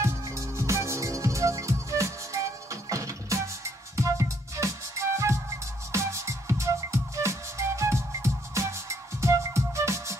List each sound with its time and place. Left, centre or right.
0.0 s music: right